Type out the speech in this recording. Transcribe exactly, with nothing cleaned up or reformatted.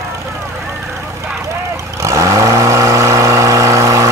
(no speech)